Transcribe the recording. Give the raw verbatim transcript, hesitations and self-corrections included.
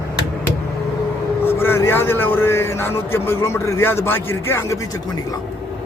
அப்புறம் ரியாதில் ஒரு நானூற்றி ஐம்பது கிலோமீட்டர் ரியாது பாக்கி இருக்குது, அங்கே போய் செக் பண்ணிக்கலாம்.